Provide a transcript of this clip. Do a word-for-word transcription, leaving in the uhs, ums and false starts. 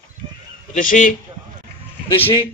Rishi, Rishi.